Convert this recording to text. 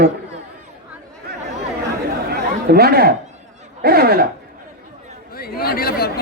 வாடா, வேலை.